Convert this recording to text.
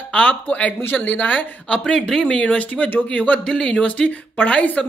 आपको एडमिशन लेना है अपनी ड्रीम यूनिवर्सिटी में, जो कि होगा दिल्ली यूनिवर्सिटी। पढ़ाई सब।